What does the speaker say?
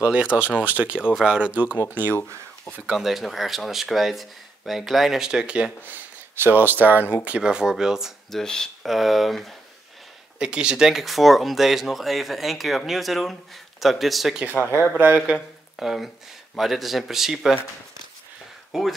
Wellicht als we nog een stukje overhouden, doe ik hem opnieuw. Of ik kan deze nog ergens anders kwijt bij een kleiner stukje. Zoals daar een hoekje bijvoorbeeld. Dus ik kies er denk ik voor om deze nog even één keer opnieuw te doen. Dat ik dit stukje ga herbruiken. Maar dit is in principe hoe het